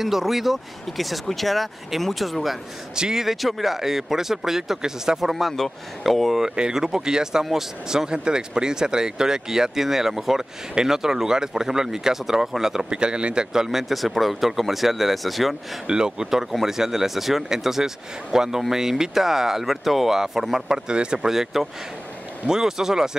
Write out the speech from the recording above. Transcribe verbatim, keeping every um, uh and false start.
Ruido y que se escuchara en muchos lugares. Sí, de hecho, mira, eh, por eso el proyecto que se está formando, o el grupo que ya estamos, son gente de experiencia, trayectoria, que ya tiene a lo mejor en otros lugares. Por ejemplo, en mi caso trabajo en la Tropical Caliente actualmente, soy productor comercial de la estación, locutor comercial de la estación. Entonces, cuando me invita Alberto a formar parte de este proyecto, muy gustoso lo hacemos.